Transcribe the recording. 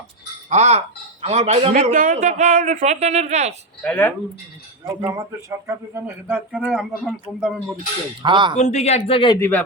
হ্যাঁ, আমার বাইরে মিথ্যা কথা কওয়া হলো শয়তানের কাজ। তাইলে আমাদের সরকারের যেন হেদায়ত করে, আমরা যেন কম দামে মরিচ পাই। হ্যাঁ। কোন দিকে এক জায়গায় দিবে।